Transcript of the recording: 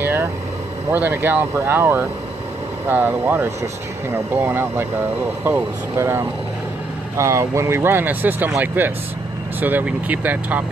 Air, more than a gallon per hour. The water is just, you know, blowing out like a little hose. But when we run a system like this, so that we can keep that top